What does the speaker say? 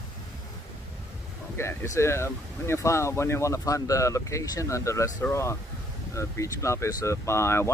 Okay, it's when you want to find the location and the restaurant, Beach Club is by